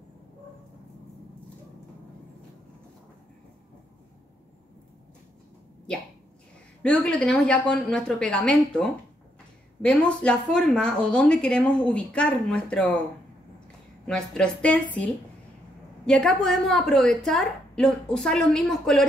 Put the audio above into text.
Ya. Luego que lo tenemos ya con nuestro pegamento, vemos la forma o dónde queremos ubicar nuestro stencil. Y acá podemos aprovechar, usar los mismos colores.